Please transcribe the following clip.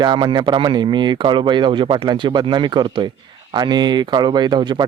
म्हणण्याप्रमाणे मी काळूबाई धावजे पाटलांची बदनामी करतोय आणि काळूबाई धावजे.